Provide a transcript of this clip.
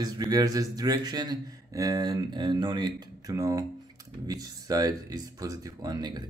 Reverses direction, and no need to know which side is positive or negative.